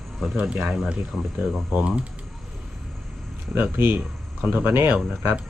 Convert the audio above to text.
ขอโทษย้ายมาที่คอมพิวเตอร์ของผม เลือกที่ Control Panel นะครับ